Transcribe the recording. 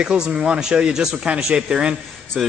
Vehicles, and we want to show you just what kind of shape they're in. So.